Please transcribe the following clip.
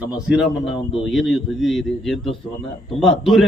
ನಮ್ಮ ಶ್ರೀರಾಮನ ಒಂದು ಏನು ಇವತ್ತು ಇದೆ ಜಯಂತ್ಯೋತ್ಸವವನ್ನು ತುಂಬ ಅದ್ಧೂರಿಯಾಗಿ.